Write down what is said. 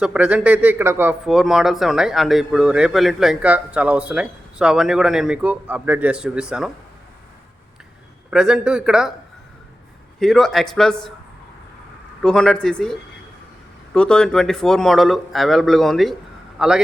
So present అయితే ఇక్కడ ఒక 4 మోడల్సే ఉన్నాయి. అండ్ ఇప్పుడు రేపల్లింట్లో ఇంకా చాలా వస్తున్నాయి. సో అవన్నీ కూడా నేను మీకు అప్డేట్ చేసి చూపిస్తాను. ప్రజెంట్ ఇక్కడ hero X plus 200 cc 2024 model అవైలబుల్గా ఉంది. అలాగే.